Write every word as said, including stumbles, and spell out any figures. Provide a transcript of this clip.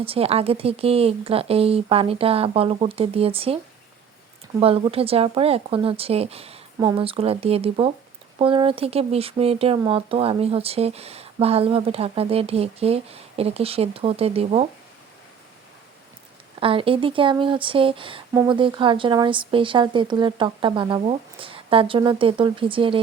হচ্ছে আগে থেকেই এই পানিটা বলক উঠতে দিয়েছি। বলক উঠে যাওয়ার পরে এখন হচ্ছে মোমোসগুলো দিয়ে দিব। পনেরো থেকে বিশ মিনিটের মতো আমি হচ্ছে ভালোভাবে ঢাকনা দিয়ে ঢেকে এটাকে সেদ্ধ হতে দিব। আর এদিকে আমি হচ্ছে মোমো দিয়ে খাওয়ার জন্য আমার স্পেশাল তেঁতুলের টকটা বানাবো। তার জন্য তেঁতুল ভিজিয়ে।